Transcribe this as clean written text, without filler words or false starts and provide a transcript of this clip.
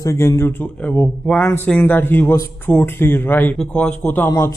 Genjutsu ever. Why I'm saying that he was totally right, because Kotoamatsukami